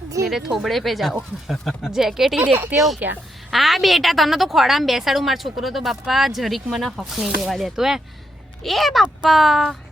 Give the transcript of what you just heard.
मेरे थोबड़े पे जाओ, જેકેટ ही देखते हो क्या? હા બેટા, તને તો ખોડામાં બેસાડું. મારો છોકરો તો બાપા જરીક મને હક નહીં લેવા દેતો. હે એ બાપા.